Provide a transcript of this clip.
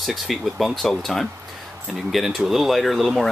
6 feet with bunks all the time. And you can get into a little lighter, a little more